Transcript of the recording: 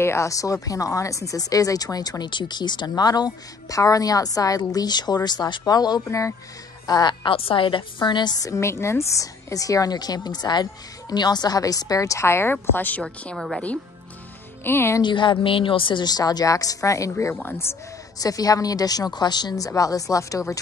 A solar panel on it since this is a 2022 Keystone model. Power on the outside, leash holder slash bottle opener. Outside furnace maintenance is here on your camping side. And you also have a spare tire plus your camera ready. And you have manual scissor style jacks, front and rear ones. So if you have any additional questions about this leftover